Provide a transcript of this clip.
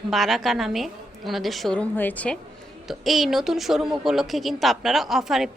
বারাকা নামে ওনাদের শোরুম হয়েছে। তো এই নতুন শোরুম উপলক্ষে কিন্তু আপনারা অফারে।